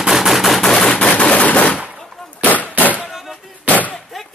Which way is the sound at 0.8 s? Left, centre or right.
Left.